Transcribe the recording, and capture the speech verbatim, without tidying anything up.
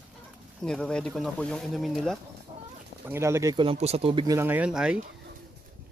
Nire-ready ko na po yung inumin nila. Ang ilalagay ko lang po sa tubig nila ngayon ay